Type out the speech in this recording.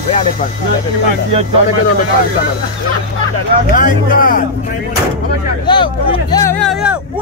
Where are the pan? How make you know the pan, man? Yo, yo, yo, yo.